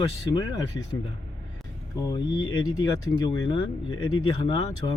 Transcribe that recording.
것임을 알 수 있습니다. 이 LED 같은 경우에는 LED 하나 저항.